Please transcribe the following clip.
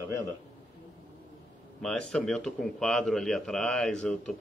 Tá vendo? Mas também eu tô com um quadro ali atrás, eu tô